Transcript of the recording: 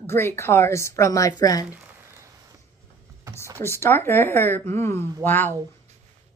Great cars from my friend. For starter, wow.